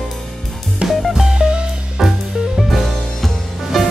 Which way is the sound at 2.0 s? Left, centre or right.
Centre.